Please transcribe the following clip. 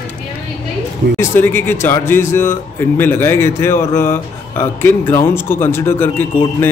इस तरीके के चार्जेस इनमें लगाए गए थे और किन ग्राउंड्स को कंसिडर करके कोर्ट ने।